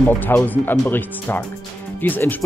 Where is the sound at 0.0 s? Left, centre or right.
Left.